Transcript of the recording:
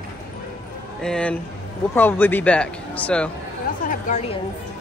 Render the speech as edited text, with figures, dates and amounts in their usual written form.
And we'll probably be back, so. We also have Guardians.